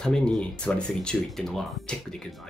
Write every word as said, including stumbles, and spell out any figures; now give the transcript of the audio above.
ために座りすぎ注意っていうのはチェックできるのは。